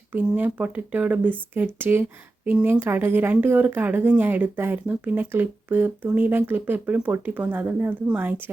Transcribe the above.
പിന്നെ പൊട്ടറ്റോയുടെ ബിസ്ക്കറ്റ്, പിന്നെയും കടുക്, 2 കവർ കടുക് ഞാൻ എടുത്തായിരുന്നു. പിന്നെ ക്ലിപ്പ്, തുണിയിടാൻ ക്ലിപ്പ് എപ്പോഴും പൊട്ടിപ്പോകുന്നു, അതുകൊണ്ട് അത് വാങ്ങിച്ചായിരുന്നു.